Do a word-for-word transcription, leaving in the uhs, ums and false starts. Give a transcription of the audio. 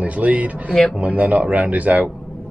His lead. Yep. And when they're not around, he's out.